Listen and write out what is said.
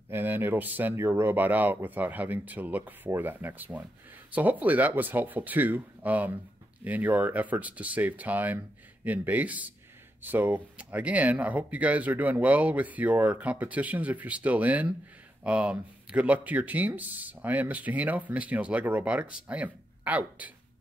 And then it'll send your robot out without having to look for that next one. So hopefully that was helpful too in your efforts to save time in base. So again, I hope you guys are doing well with your competitions if you're still in. Good luck to your teams. I am Mr. Hino from Mr. Hino's LEGO Robotics. I am out.